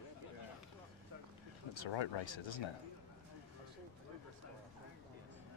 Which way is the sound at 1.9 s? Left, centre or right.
Left.